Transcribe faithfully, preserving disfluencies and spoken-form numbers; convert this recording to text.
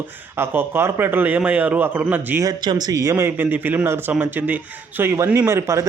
ఆ కార్పొరేటర్లు ఏమయ్యారు, అక్కడ ఉన్న జిహెచ్ఎంసీ ఏమైపోయింది, ఫిలిం నగర్ సంబంధించింది. సో ఇవన్నీ మరి పరిధి.